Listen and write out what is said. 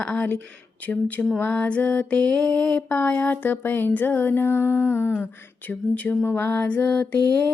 आली. छुमछुम वाजते पायात पैंजण, छुमछुम वाजते.